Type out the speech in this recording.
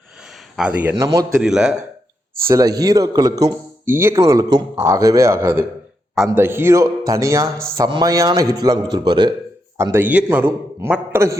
அது என்னமோ தெரியல, சில ஹீரோக்களுக்கும் இயக்குநர்களுக்கும் ஆகவே ஆகாது. அந்த ஹீரோ தனியாக செம்மையான ஹிட்லாம் கொடுத்துருப்பாரு. அந்த இயக்குனரும் மற்ற.